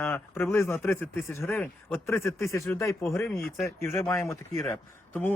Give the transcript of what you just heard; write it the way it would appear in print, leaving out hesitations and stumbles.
Приблизно 30 тисяч гривень. От 30 тисяч людей по гривні, і вже маємо такий РЕБ. Тому.